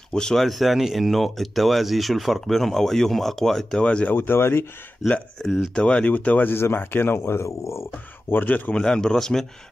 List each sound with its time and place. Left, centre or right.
0.1 s speech: centre
3.8 s speech: centre
4.1 s speech: left
5.4 s speech: centre
5.8 s speech: centre; by 7.8 s left
8.3 s speech: left
8.7 s speech: centre